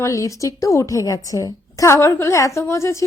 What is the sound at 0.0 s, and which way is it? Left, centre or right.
A woman's voice, left.